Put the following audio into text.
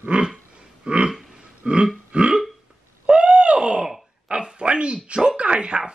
Oh, a funny joke I have.